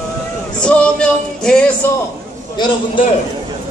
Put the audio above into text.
서명대에서 여러분들.